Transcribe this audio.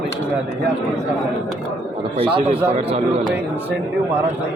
पैसे मिळाले, हे आजपर्यंत काम झालेलं आहे. आता पैसे 7,000 पगार चालू झाला. रुपये इन्सेंटिव्ह महाराष्ट्रात.